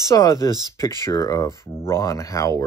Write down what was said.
Saw this picture of Ron Howard.